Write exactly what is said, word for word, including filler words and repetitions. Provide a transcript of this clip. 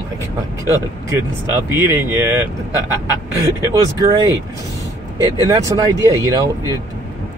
My God, I couldn't stop eating it. It was great. It, and that's an idea, you know. It,